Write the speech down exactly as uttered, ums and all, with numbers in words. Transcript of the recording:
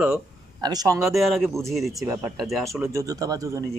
আমি সংজ্ঞা দেওয়ার আগে বুঝিয়ে দিচ্ছি ব্যাপারটা যে আসলে যোজ্যতা বা যোজনী।